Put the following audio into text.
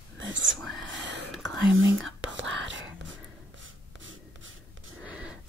This one climbing up a ladder.